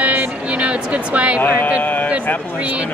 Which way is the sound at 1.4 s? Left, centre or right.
Left.